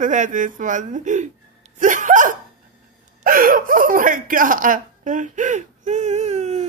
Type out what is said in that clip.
That is one. Oh my god.